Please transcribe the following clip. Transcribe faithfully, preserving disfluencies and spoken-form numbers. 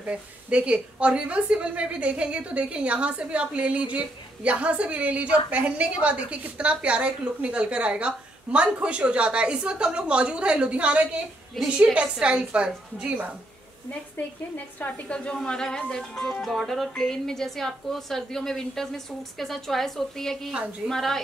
देखिए, और रिवर्सिबल में भी देखेंगे तो देखिए यहाँ से भी आप ले लीजिए, यहाँ से भी ले लीजिए, और पहनने के बाद देखिए कितना प्यारा एक लुक निकल कर आएगा, मन खुश हो जाता है। इस वक्त हम लोग मौजूद हैं लुधियाना के ऋषि टेक्सटाइल पर। जी मैम। नेक्स्ट देखिए, नेक्स्ट आर्टिकल जो हमारा है दैट जो बॉर्डर और प्लेन में, जैसे आपको सर्दियों में विंटर्स में सूट्स के साथ चॉइस होती है कि हाँ हमारा।